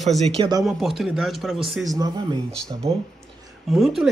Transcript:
Fazer aqui é dar uma oportunidade para vocês novamente, tá bom? Muito legal.